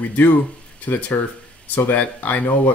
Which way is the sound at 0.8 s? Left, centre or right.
Left.